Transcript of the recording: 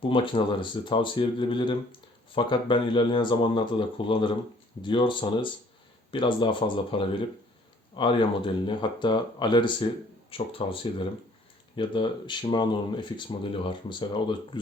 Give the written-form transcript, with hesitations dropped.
Bu makinaları size tavsiye edebilirim. Fakat ben ilerleyen zamanlarda da kullanırım diyorsanız biraz daha fazla para verip Aria modelini, hatta Alaris'i çok tavsiye ederim. Ya da Shimano'nun FX modeli var. Mesela o da